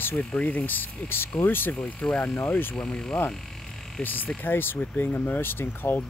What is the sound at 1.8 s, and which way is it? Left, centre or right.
Speech, left.